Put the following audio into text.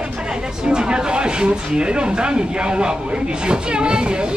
你真正足爱收钱的，你拢毋知影物件有啊无？你伫收钱的，你。